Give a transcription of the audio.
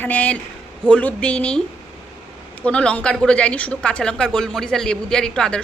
এখানে হলুদ দিইনি, কোনো লঙ্কার গুঁড়ো যায়নি, শুধু কাঁচা লঙ্কার গোলমরিচ আর লেবু দিয়ে আর একটু আদা।